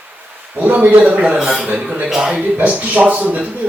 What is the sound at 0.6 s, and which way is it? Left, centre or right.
Speech, right.